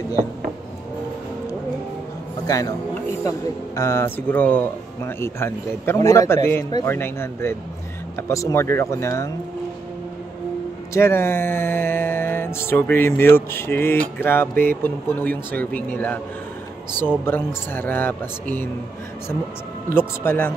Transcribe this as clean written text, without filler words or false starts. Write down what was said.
Yan. Magkano? Mga 800. Siguro mga 800. Pero mura pa din. Or 900. Tapos umorder ako ng Charan! Strawberry milkshake. Grabe, punong-puno yung serving nila. Sobrang sarap. As in, sa looks pa lang.